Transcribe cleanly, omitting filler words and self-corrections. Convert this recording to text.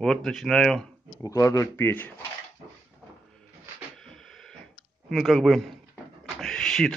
Вот начинаю укладывать печь. Ну, как бы щит.